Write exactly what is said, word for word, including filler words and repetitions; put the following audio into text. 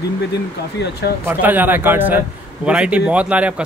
दिन पे दिन काफ़ी अच्छा बढ़ता जा रहा है cart sir, variety बहुत ला रहे हैं। आप।